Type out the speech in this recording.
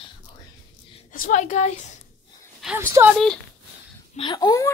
That's right, guys. I have started my own.